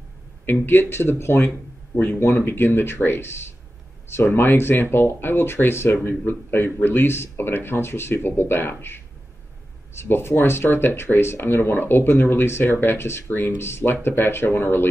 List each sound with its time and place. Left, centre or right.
0.5 s speech: left